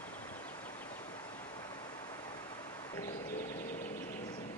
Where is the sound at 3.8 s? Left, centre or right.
Left.